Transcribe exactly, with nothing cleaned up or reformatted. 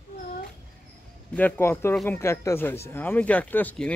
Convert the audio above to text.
দেখ কত রকম ক্যাকটাস হয়েছে। আমি ক্যাকটাস কিনি।